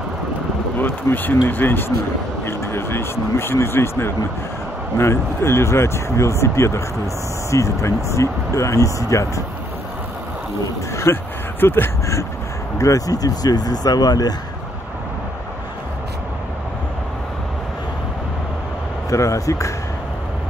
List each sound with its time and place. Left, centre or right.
0.7 s speech: left
11.1 s speech: left
11.6 s speech: left
12.7 s speech: left
19.0 s speech: left